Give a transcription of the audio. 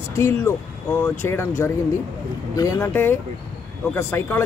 స్టీల్లో చేయడం జరిగింది. ఇదేంటంటే ఒక సైకాలజీ.